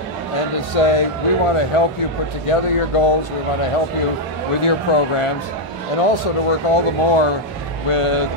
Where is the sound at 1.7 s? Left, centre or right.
Left.